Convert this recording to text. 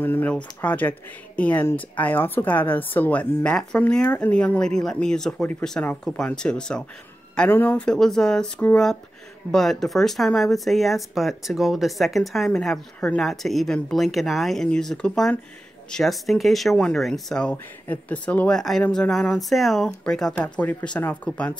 In the middle of a project, and I also got a Silhouette mat from there, and the young lady let me use a 40% off coupon too. So I don't know if it was a screw up, but the first time I would say yes, but to go the second time and have her not to even blink an eye and use the coupon, just in case you're wondering. So if the Silhouette items are not on sale, break out that 40% off coupon.